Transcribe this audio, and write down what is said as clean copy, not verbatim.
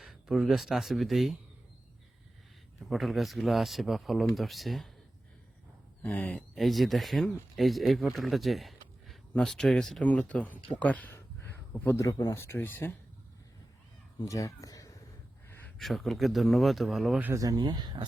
পুরুষ গাছটা আছে বিধেই পটল গাছগুলো আছে বা ফলন ধরছে। এই যে দেখেন, এই পটলটা যে নষ্ট হয়ে গেছে, এটা মূলত পোকার উপদ্রবে নষ্ট হয়েছে। যাক, সকলকে ধন্যবাদ ও ভালোবাসা জানিয়ে।